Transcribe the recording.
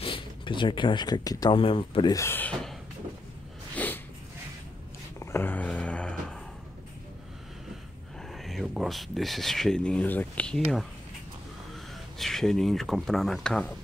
Apesar que eu acho que aqui tá o mesmo preço. Eu gosto desses cheirinhos aqui, ó. Esse cheirinho de comprar na